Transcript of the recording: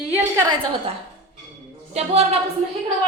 L करायचा होता त्या बोर्डापासून इकडं.